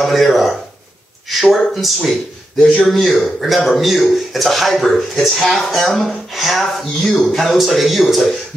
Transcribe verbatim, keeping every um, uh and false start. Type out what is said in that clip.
Many there are. Short and sweet. There's your mu. Remember, mu, it's a hybrid. It's half M, half U. It kind of looks like a U. It's like